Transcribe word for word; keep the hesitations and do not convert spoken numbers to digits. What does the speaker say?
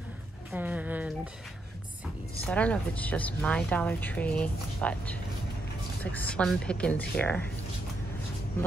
And let's see. So I don't know if it's just my Dollar Tree, but it's like slim pickings here.